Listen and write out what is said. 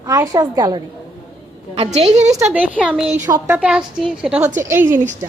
Ayesha's gallery. আর যেই জিনিসটা দেখে আমি এই শপটাতে আসছি সেটা হচ্ছে এই জিনিসটা।